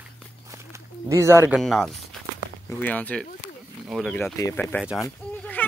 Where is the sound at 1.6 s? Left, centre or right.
Centre.